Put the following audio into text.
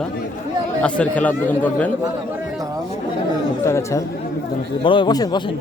আজকের খেলা উদ্বোধন করবেন মুক্তাগাছার বড় ভাই, বসেন বসেন।